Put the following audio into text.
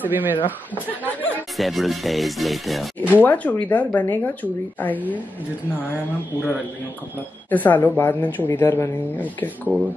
भी मेरा। Several days later. हुआ चूड़ीदार बनेगा चूड़ी आइए। जितना आया मैं पूरा रख दिया कपड़ा। सालों बाद में चूड़ीदार बनेंगे। Okay cool.